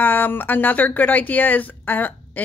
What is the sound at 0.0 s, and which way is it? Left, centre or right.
A woman's voice, left.